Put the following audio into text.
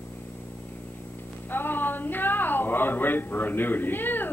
Oh, no. Well, I was waiting for a nudie.